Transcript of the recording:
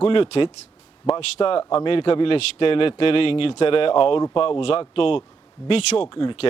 Semaglutid başta Amerika Birleşik Devletleri, İngiltere, Avrupa, Uzak Doğu birçok ülke.